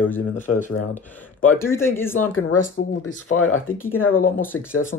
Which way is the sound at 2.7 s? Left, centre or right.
Left.